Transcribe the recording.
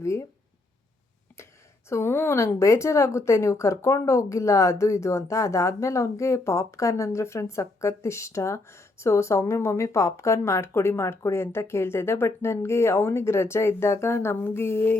So ನಂಗೆ ಬೇಜಾರಾಗುತ್ತೆ, ನೀವು ಕರ್ಕೊಂಡು ಹೋಗಿಲ್ಲ ಅದು ಇದು ಅಂತ. ಅದಾದಮೇಲೆ ಅವನಿಗೆ ಪಾಪ್ಕಾರ್ನ್ ಅಂದರೆ ಫ್ರೆಂಡ್ಸ್ ಸಖತ್ ಇಷ್ಟ. ಸೊ ಸೌಮ್ಯ ಮಮ್ಮಿ ಪಾಪ್ಕಾರ್ನ್ ಮಾಡಿಕೊಡಿ ಮಾಡಿಕೊಡಿ ಅಂತ ಕೇಳ್ತಾಯಿದ್ದೆ. ಬಟ್ ನನಗೆ ಅವನಿಗೆ ರಜೆ ಇದ್ದಾಗ ನಮಗೆ.